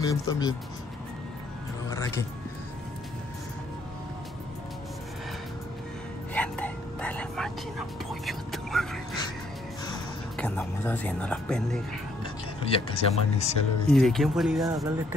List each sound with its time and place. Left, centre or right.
0.0 s speech: centre
1.9 s speech: centre
6.3 s whispering: centre
9.8 s speech: centre
12.6 s speech: centre
13.9 s speech: centre